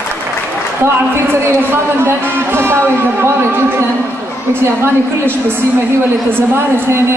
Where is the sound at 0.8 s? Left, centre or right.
Right.